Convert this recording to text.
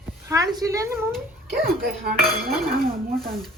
હાણસી લે ને મમ્મી. ક્યાં કઈ હાણસી? ના, આમાં મોટા.